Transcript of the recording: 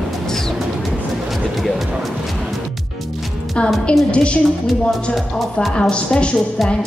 It's good to go. In addition, we want to offer our special thanks.